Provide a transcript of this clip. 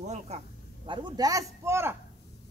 Welcome. Vari kudiaspora.